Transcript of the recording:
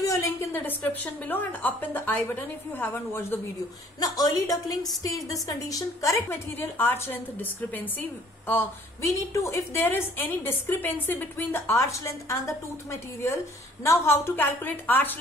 You a link in the description below and up in the I button if you haven't watched the video. Now, early duckling stage, this condition, correct material arch length discrepancy. We need to, if there is any discrepancy between the arch length and the tooth material, now how to calculate arch